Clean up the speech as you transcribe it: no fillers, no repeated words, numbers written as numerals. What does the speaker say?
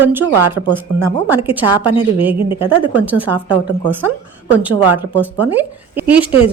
కొంచెం వాటర్ పోసుకుందాము. మనకి చేప అనేది వేగింది కదా, అది కొంచెం సాఫ్ట్ అవటం కోసం కొంచెం వాటర్ పోసుకొని ఈ స్టేజ్.